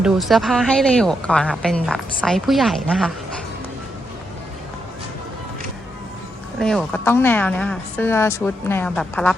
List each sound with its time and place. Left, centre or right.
0.0 s speech: centre
6.6 s speech: centre